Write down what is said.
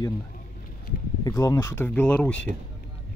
И главное, что это в Беларуси.